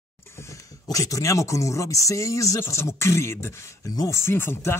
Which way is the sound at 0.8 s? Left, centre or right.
Left.